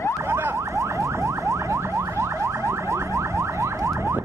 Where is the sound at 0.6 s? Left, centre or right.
Right.